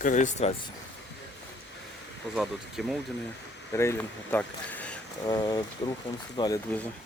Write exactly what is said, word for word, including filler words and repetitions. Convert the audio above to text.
Реєстрація. Позаду такі молдинги, рейлінги. Так, е, рухаємося далі, друзі.